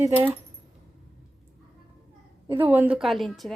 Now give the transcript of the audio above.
ಇದೆ. ಇದು 1.25 ಇಂಚಿದೆ.